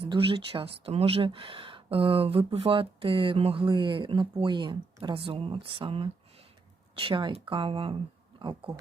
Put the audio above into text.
Дуже часто. Може, випивати могли напої разом, от саме. Чай, кава, алкоголь.